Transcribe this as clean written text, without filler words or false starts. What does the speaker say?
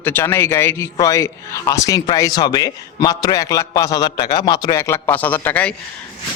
চান, এই গাড়িটি ক্রয় আস্কিং প্রাইস হবে মাত্র 1,05,000 টাকা। মাত্র 1,05,000 টাকায়।